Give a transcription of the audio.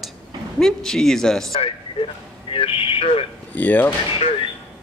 Me Jesus. Yeah, you should. Yep. You should.